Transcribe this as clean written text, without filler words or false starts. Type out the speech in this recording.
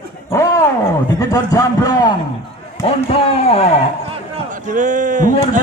Oh, dikejar Jambrong. Untuk luar.